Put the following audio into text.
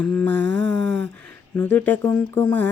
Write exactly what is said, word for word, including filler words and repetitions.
అమ్మా నుదుట కుంకుమ.